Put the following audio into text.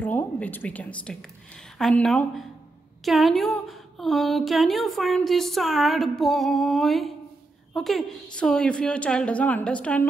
Row which we can stick. And now can you find this sad boy? Okay, so if your child doesn't understand.